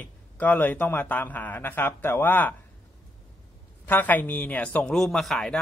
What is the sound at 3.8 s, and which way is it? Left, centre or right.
Speech, left.